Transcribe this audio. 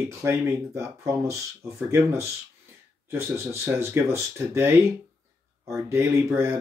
Claiming that promise of forgiveness, just as it says, give us today our daily bread.